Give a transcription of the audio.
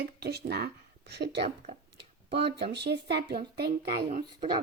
Ktoś na przyczepkę. Pocą się, sapią, stękają.